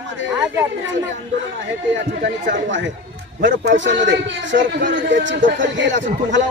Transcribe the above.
आज आंदोलन आहे ते या ठिकाणी चालू आहे. भर पावसामध्ये सरकार याची दखल घेईल असं तुम्हाला?